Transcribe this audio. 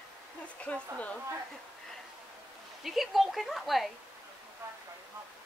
That's close enough. You keep walking that way.